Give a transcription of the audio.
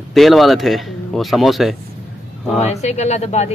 तेल वाले थे वो समोसे। हाँ। ऐसे गला दबा।